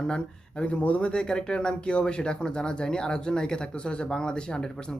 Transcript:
হান্নান। এমনকি মধুমিতার ক্যারেক্টারের নাম কী হবে সেটা এখনো জানা যায়নি। আর একজন নায়িকা থাকতে চলেছে বাংলাদেশে 100%